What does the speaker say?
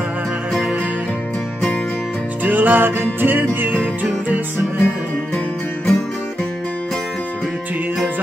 Still I continue to listen. Through tears.